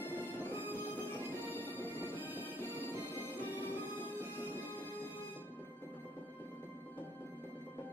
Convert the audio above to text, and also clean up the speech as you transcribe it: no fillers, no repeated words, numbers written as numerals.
(no speech)